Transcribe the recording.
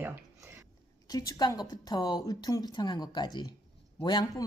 길쭉한 것부터 울퉁불퉁한 것까지 모양뿐.